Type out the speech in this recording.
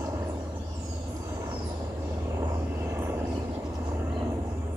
(no speech)